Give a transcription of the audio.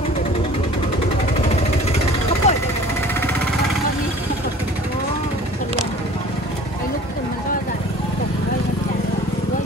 เขาเปิดยังไง ตอนนี้ คนลง ไอ้ลูกตุ่มมันก็จะตกไว้นะแต่